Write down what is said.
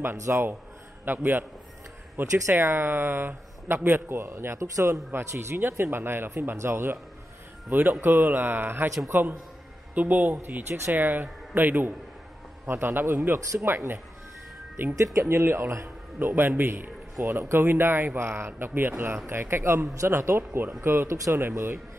Bản dầu đặc biệt, một chiếc xe đặc biệt của nhà Tucson và chỉ duy nhất phiên bản này là phiên bản dầu thôi ạ. Với động cơ là 2.0 turbo thì chiếc xe đầy đủ, hoàn toàn đáp ứng được sức mạnh này, tính tiết kiệm nhiên liệu này, độ bền bỉ của động cơ Hyundai và đặc biệt là cái cách âm rất là tốt của động cơ Tucson này mới.